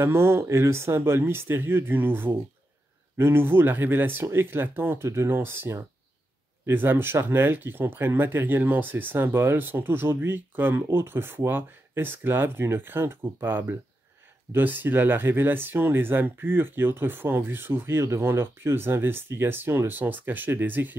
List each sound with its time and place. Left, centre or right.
0.0 s speech: right